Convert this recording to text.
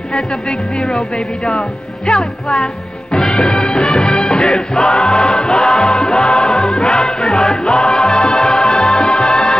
That's a big zero, baby doll. Tell him, class. It's love, love, love, nothing but love.